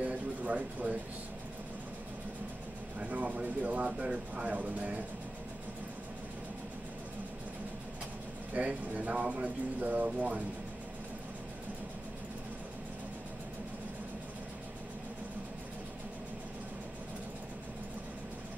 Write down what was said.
Edge with the right clicks. I know I'm going to get a lot better pile than that. Okay, and then now I'm going to do the one.